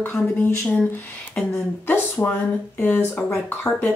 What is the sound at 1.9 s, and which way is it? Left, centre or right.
Speech, left.